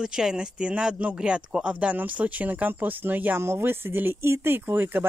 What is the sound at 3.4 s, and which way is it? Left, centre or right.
Speech, right.